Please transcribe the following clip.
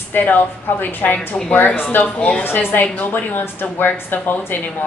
Instead of probably trying to work stuff out. So it's like nobody wants to work stuff out anymore.